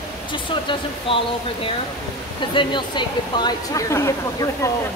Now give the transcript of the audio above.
Just so it doesn't fall over there, because then you'll say goodbye to your phone.